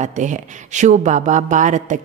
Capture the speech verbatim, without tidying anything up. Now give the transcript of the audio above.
है. ಶಿವ ಬಾಬಾ ಭಾರತಕ್ಕೆ.